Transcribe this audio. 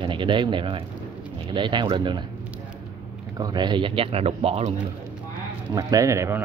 Cái này cái đế cũng đẹp đó bạn. Này cái đế tán đinh được nè. Có thể hơi dắt dắt ra đục bỏ luôn cũng được. Mặt đế này đẹp lắm.